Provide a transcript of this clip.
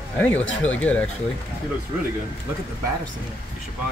I think it looks really good, actually. It looks really good. Look at the Batterson. You should buy.